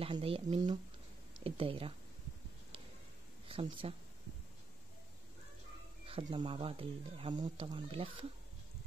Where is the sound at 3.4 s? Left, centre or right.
Right.